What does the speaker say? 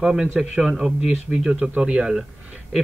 Comment section of this video tutorial. If